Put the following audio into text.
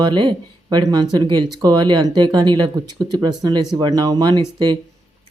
వాడి మనసును గెలుచుకోవాలి. అంతేకాని ఇలా గుచ్చి గుచ్చి ప్రశ్నలు వేసి వాడిని అవమానిస్తే.